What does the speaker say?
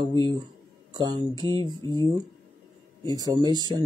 We can give you information.